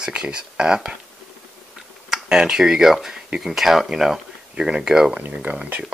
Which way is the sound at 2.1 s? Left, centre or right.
Centre.